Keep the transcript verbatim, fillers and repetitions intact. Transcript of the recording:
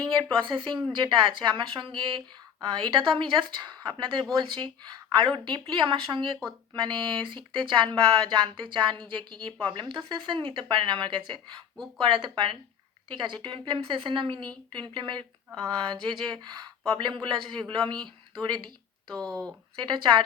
এর প্রসেসিং যেটা আছে আমার সঙ্গে, এটা তো আমি জাস্ট আপনাদের বলছি, আরও ডিপলি আমার সঙ্গে মানে শিখতে চান বা জানতে চান নিজে কী কী প্রবলেম, তো সেশন নিতে পারেন আমার কাছে, বুক করাতে পারেন, ঠিক আছে। Twin flame session আমি নিই, টুইন ফ্লেমের যে যে প্রবলেমগুলো আছে সেগুলো আমি ধরে দিই, তো সেটা চার্জ।